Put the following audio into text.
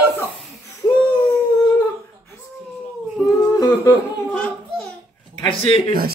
다시.